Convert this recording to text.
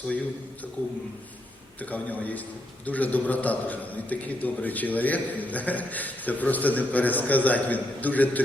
Свою таку, така в нього є дуже доброта дуже. Він такий добрий чоловік, це просто не пересказати. Він дуже.